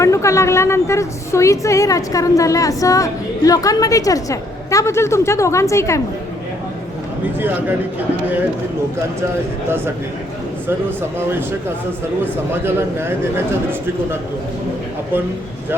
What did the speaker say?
निवडणुका लागल्यानंतर सोयीचं हे राजकारण झालं आहे असं लोकांमध्ये चर्चा आहे, त्याबद्दल तुमच्या दोघांचंही काय मत? आम्ही जी आघाडी केलेली आहे ती लोकांच्या हितासाठी, सर्वसमावेशक असं सर्व समाजाला न्याय देण्याच्या दृष्टिकोनातून आपण ज्या